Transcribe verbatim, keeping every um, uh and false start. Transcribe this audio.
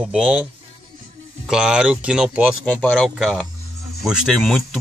Bom, claro que não posso comparar o carro. Gostei muito.